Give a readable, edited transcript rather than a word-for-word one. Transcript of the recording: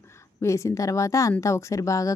వేసిన తర్వాత అంతా ఒకసారి బాగా.